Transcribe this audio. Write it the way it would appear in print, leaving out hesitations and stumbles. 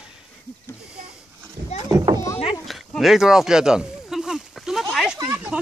Nein, komm. Nicht draufklettern. Komm, komm. Du mal Ball spielen. Komm.